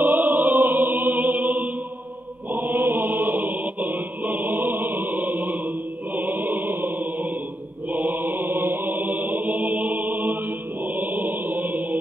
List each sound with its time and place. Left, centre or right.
0.0 s music: right
2.5 s chant: right
6.1 s music: right
7.9 s mantra: right
9.5 s chant: right
9.8 s choir: right
11.0 s chant: right